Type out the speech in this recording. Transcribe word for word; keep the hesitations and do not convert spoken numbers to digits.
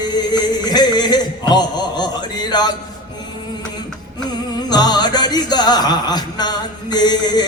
아리랑 음, 아라리가 났네.